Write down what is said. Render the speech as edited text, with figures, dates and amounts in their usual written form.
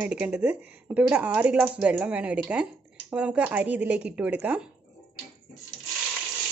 എടുക്കേണ്ടത്. അപ്പോൾ ഇവിടെ 6 ഗ്ലാസ് വെള്ളം വേണം എടുക്കാൻ. അപ്പോൾ നമുക്ക് അരി ഇതിലേക്ക് ഇട്ട് കൊടുക്കാം.